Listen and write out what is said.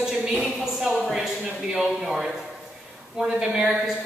Such a meaningful celebration of the Old North, one of America's